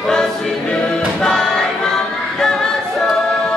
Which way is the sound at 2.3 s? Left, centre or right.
Centre.